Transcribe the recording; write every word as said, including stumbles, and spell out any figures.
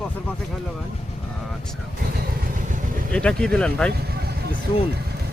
বছর পাঁচেক হলো ভাই। আচ্ছা, এটা কি দিলেন ভাই? চুন।